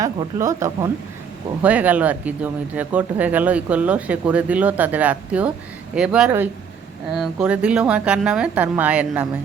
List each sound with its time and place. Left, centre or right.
0.0 s speech: centre